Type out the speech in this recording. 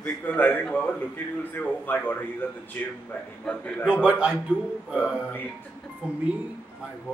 Because I think whoever look at you will say, "Oh my God, he's at the gym and he must be like." No, but I do. Complete. For me, my work.